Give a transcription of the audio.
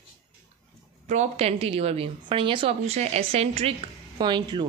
Prop cantilever beam. પણ અહીંયા શું આપ્યું છે? Eccentric point load.